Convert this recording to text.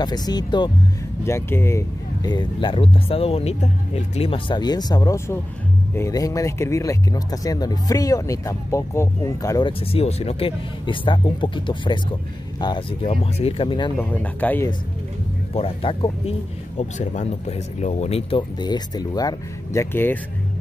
Cafecito, ya que la ruta ha estado bonita, el clima está bien sabroso. Déjenme describirles que no está haciendo ni frío ni tampoco un calor excesivo, sino que está un poquito fresco. Así que vamos a seguir caminando en las calles por Ataco y observando pues lo bonito de este lugar, ya que es